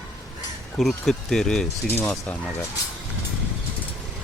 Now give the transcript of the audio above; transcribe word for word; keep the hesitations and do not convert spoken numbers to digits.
குறுக்கு தெரு, சீனிவாசா நகர்.